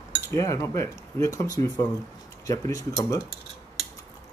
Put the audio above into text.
Yeah, not bad. It comes with Japanese cucumber.